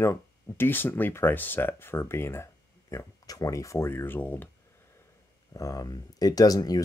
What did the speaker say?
Decently priced set for being, 24 years old. It doesn't use